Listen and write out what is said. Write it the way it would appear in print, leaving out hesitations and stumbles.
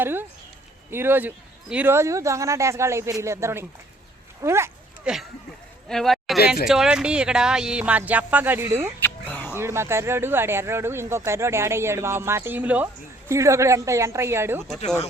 ఈరోజు దొంగనాట వేసగాళ్ళు అయిపోయారు వీళ్ళిద్దరుని. ఫ్రెండ్స్ చూడండి, ఇక్కడ ఈ మా జప్ప గడిడు, వీడు మా కర్రోడు, వాడు ఎర్రోడు, ఇంకో కర్రోడు యాడ్ అయ్యాడు మా టీంలో. వీడు ఒకడు ఎంటర్ అయ్యాడు.